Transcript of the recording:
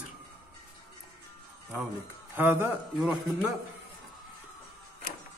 هاوليك هذا يروح منا.